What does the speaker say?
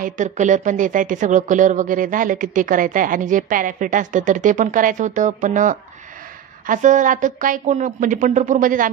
तर कलर पण द्यायचा आहे. ते सगळं कलर वगैरे झालं की ते करायचं आहे. आणि जे पॅराफिट असतं तर ते पण करायचं होतं. पण असं आता काय कोण म्हणजे पंढरपूरमध्येच आम्ही.